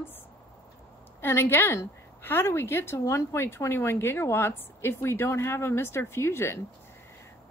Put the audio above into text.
And again, how do we get to 1.21 gigawatts if we don't have a Mr. Fusion?